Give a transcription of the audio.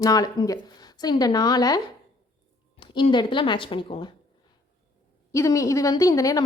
4 இங்கே. ஸோ இந்த 4 இந்த இடத்துல மேட்ச் பண்ணிக்கோங்க. இது வந்து இந்த நேரம் நம்ம.